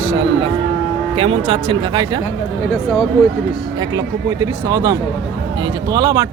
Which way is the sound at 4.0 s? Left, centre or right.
Centre.